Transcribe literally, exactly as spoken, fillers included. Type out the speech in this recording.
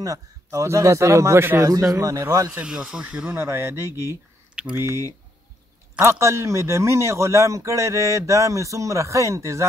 او دغه سره ما ته عزیز مانیروال صاحب یو څو شعرونه را یادېږي. وي عقل مې د مینې غلام کړی دی، دا مې څومره ښه انتظام.